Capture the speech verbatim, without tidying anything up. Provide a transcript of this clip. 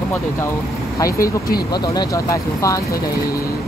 咁我哋就喺 Facebook 專頁嗰度咧，再介紹翻佢哋。